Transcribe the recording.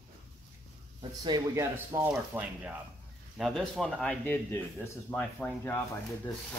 Let's say we got a smaller flame job. Now this one I did do. This is my flame job. I did this.